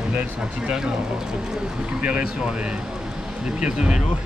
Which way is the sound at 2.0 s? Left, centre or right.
Right.